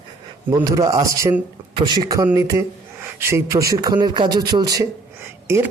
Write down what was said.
বন্ধুরা আসছেন প্রশিক্ষণ নিতে, সেই প্রশিক্ষণের কাজও চলছে। এর।